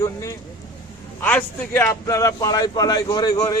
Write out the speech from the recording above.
জন্যে আজ থেকে আপনারা পাড়ায় পাড়ায় ঘরে ঘরে।